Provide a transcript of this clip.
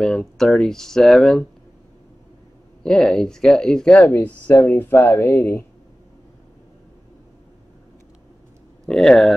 Been 37. Yeah, he's got to be 75, 80. Yeah,